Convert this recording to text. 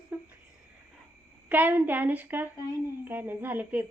काय म्हणते अनुष्का? काय नाही. काय नाही, झाले पेपर.